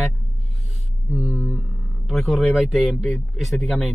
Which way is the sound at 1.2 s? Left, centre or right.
Left.